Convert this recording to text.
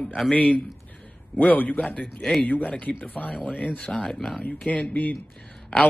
I mean, Will, you got to keep the fire on the inside now. You can't be out.